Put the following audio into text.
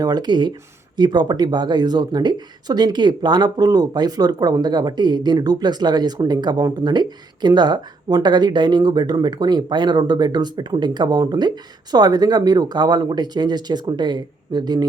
వాళ్ళకి ఈ ప్రాపర్టీ బాగా యూజ్ అవుతుందండి. సో దీనికి ప్లాన్ అప్రూవల్ పై ఫ్లోర్ కూడా ఉంది కాబట్టి దీన్ని డూప్లెక్స్ లాగా చేసుకుంటే ఇంకా బాగుంటుందండి. కింద వంటగది, డైనింగ్, బెడ్రూమ్ పెట్టుకొని పైన 2 బెడ్రూమ్స్ పెట్టుకుంటే ఇంకా బాగుంటుంది. సో ఆ విధంగా మీరు కావాలనుకుంటే చేంజెస్ చేసుకుంటే మీరు దీన్ని.